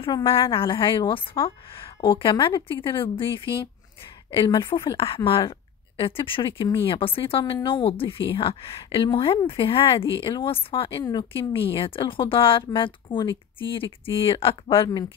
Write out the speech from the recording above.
الرمان على هاي الوصفة، وكمان بتقدري تضيفي الملفوف الأحمر، تبشري كمية بسيطة منه وتضيفيها. المهم في هذه الوصفة إنه كمية الخضار ما تكون كتير كتير أكبر من.